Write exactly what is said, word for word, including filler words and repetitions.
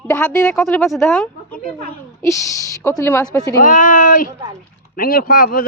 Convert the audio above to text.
হাত দিয়ে কতলি পাচ্ছে দেখাও। ইস, কতলি মাছ পাইছি রে। ওই। মাইয়ের খাওয়া।